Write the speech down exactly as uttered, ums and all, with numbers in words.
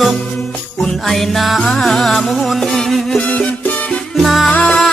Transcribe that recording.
อุ่นไอน้ำมุน น้